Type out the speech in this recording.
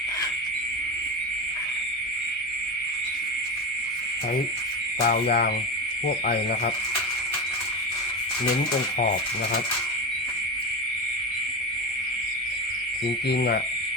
ใช้กาวยางทั่วไปนะครับ เน้นตรงขอบนะครับ จริงๆอ่ะ